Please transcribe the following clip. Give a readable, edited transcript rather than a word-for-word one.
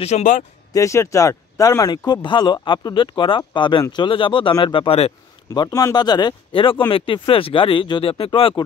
December 23-এর 4, তার মানে খুব ভালো up to date করা পাবেন। চলে যাব দামের ব্যাপারে। বর্তমান বাজারে এরকম একটি ফ্রেশ গাড়ি যদি আপনি ক্রয় করতে